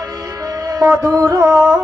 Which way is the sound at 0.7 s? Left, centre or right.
Right.